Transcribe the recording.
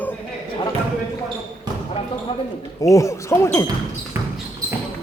오, 상호 형.